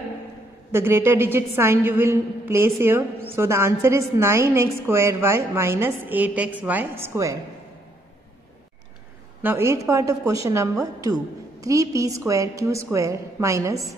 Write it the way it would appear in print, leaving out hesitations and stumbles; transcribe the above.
The greater digit sign you will place here. So the answer is 9x square y minus 8xy square. Now eighth part of question number 2. 3p square q square minus